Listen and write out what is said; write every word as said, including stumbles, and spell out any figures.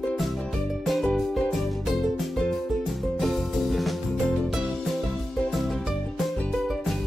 (no speech)